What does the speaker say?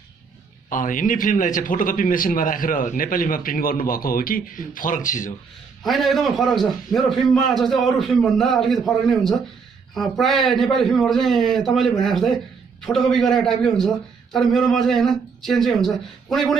हिन्दी फिल्मलाई चाहिँ फोटोकपी मेसिनमा राखेर नेपालीमा प्रिन्ट गर्नुभएको हो कि फरक चिज हो? होइन, एकदमै फरक छ। मेरो फिल्ममा जस्तै अरू फिल्मभन्दा अलिकति फरक नै हुन्छ। प्रायः नेपाली फिल्महरू चाहिँ तपाईँले भने जस्तै फोटोकपी गरेको टाइपकै हुन्छ, तर मेरोमा चाहिँ होइन चेन्जै हुन्छ। कुनै कुनै।